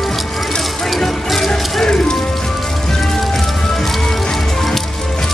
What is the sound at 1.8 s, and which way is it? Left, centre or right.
Music, centre.